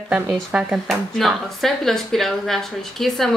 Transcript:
És felkentem. Na, a szempilla spirálozással is készen.